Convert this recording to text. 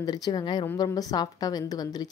வந்துருச்சு. வெங்காயம் ரொம்ப ரொம்ப சாஃப்டாக வெந்து வந்துருச்சு.